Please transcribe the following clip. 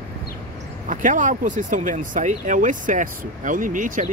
Aquela água que vocês estão vendo sair é o excesso, é o limite ali.